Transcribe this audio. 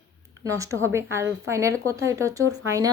নষ্ট হবে। আর ফাইনাল কথা, এটা হচ্ছে ওর ফাইনাল।